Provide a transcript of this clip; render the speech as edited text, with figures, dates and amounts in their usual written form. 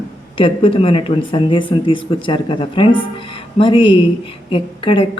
అత్యద్భుతమైనటువంటి సందేశం తీసుకొచ్చారు కదా ఫ్రెండ్స్. మరి ఎక్కడెక్కడ.